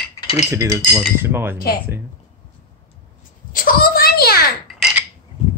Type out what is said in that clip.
프리티 리틀 토마토 실망하지 마세요. 초반이야.